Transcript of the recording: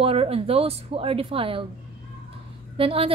Water on those who are defiled. Then on the